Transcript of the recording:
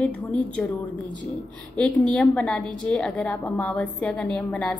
धुनी जरूर दीजिए। एक नियम बना लीजिए, अगर आप अमावस्या का नियम बना।